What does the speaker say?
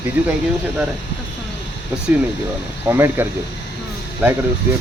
બીજું કંઈ કેવું છે તારે? કશું નહીં. કશું નહીં કહેવાનું. કોમેન્ટ કરજો, લાઈક કરજો, શેર.